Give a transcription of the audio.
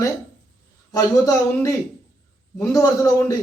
ఆ యువత ఉండి ముందు వరుసలో ఉండి.